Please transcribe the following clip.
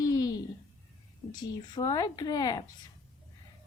G for grapes.